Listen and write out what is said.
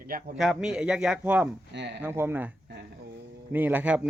ยักษ์ ครับ มีไอ้ยักษ์ยักษ์พร้อม ของผมนะ โอ้ นี่แหละครับ